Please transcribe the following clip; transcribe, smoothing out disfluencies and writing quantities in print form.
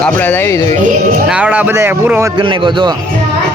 આપણે આવી જોઈએ ને આવડા બધા પૂરો હોત કરી નાખ્યો જો.